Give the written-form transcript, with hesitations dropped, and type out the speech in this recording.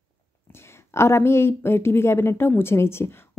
আর আমি এই টিভি ক্যাবিনেটটাও মুছে নিচ্ছি।